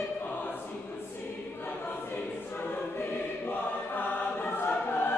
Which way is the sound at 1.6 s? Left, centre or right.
Left.